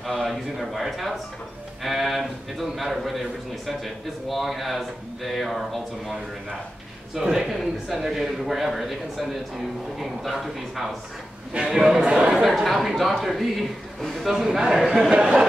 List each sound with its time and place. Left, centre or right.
0.0 s a man's voice: centre
7.2 s a man's voice: centre
12.4 s a man's voice: centre